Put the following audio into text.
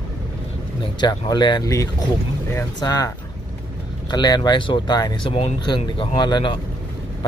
ເນື່ອງຈາກເຮົາແລ່ນຫຼີກຂຸມ ແລ່ນຊ້າ ຄັນແລ່ນໄວໂຊຕາຍນີ້ ຊົ່ວໂມງເຄິ່ງນີ້ກໍຮອດແລ້ວເນາະ. ໄ